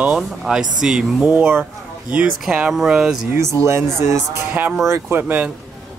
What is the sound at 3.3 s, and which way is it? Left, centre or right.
Speech, right.